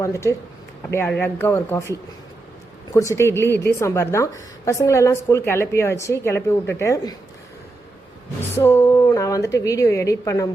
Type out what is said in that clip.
வந்துட்டு அப்படியே அழகாக ஒரு காஃபி குடிச்சிட்டு இட்லி சாம்பார் தான். பசங்களெல்லாம் ஸ்கூல் கிளப்பியாச்சு, கிளப்பி விட்டுட்டேன். ஸோ நான் வந்துட்டு வீடியோ எடிட் பண்ணும்.